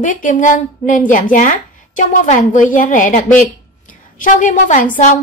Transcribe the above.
Biết Kim Ngân nên giảm giá, cho mua vàng với giá rẻ đặc biệt. Sau khi mua vàng xong,